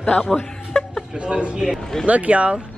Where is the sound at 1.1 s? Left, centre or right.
Right.